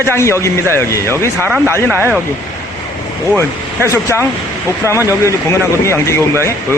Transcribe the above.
장이 여기입니다. 여기 사람 난리 나요. 여기. 오, 해수욕장 오픈하면 여기 공연하거든요. 양재기 본방에.